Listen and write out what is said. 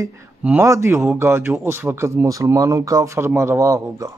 महदी होगा जो उस वक़्त मुसलमानों का फरमारवा होगा।